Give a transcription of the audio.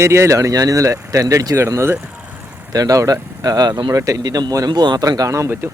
ഏരിയയിലാണ് ഞാനിന്നലെ ടെന്റ് അടിച്ച് കിടന്നത്. തേണ്ട അവിടെ നമ്മുടെ ടെൻറ്റിന്റെ മുനമ്പ് മാത്രം കാണാൻ പറ്റും.